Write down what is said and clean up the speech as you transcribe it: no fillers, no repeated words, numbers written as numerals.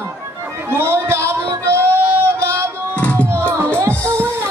মই দাদু গো, দাদু। এত।